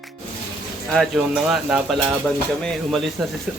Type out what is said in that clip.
At yun na nga, napalaban kami. Umalis na si